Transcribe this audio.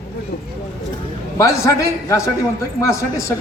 माझ्यासाठी, ह्यासाठी म्हणतोय की माझ्यासाठी सगळे.